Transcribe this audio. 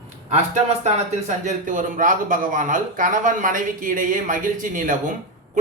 அஷ்டமஸ்தானத்தில் சஞ்சரித்து வரும் ராகு பகவானால் கணவன் மனைவிக்கு இடையே மகிழ்ச்சி நிலவும்.